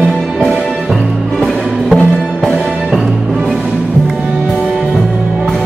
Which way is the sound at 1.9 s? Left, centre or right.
Left.